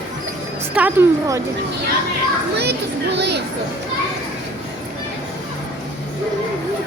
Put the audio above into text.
З татом вроді. Ми тут були.